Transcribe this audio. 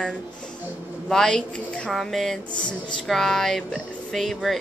Like, comment, subscribe, favorite.